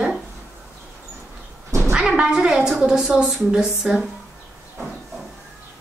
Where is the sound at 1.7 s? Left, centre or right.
Right.